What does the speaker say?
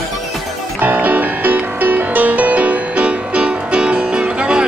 Ну давай.